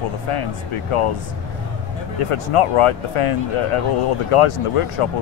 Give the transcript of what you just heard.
For the fans, because if it's not right, the fan or the guys in the workshop will